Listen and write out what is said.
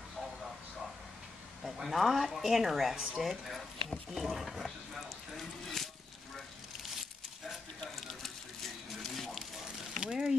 But not interested in eating. Where are